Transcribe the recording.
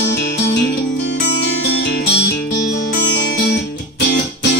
(no speech)